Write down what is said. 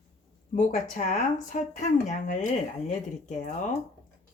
모과차 설탕 양을 알려드릴게요.